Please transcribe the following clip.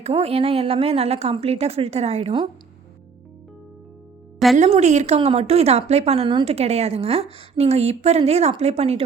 ஏன்னா எல்லாமே நல்லா கம்ப்ளீட்டாக ஃபில்டர் ஆகிடும். வெள்ளை முடி இருக்கவங்க மட்டும் இதை அப்ளை பண்ணணுன்ட்டு கிடையாதுங்க. நீங்கள் இப்போ இருந்தே இதை அப்ளை பண்ணிட்டு.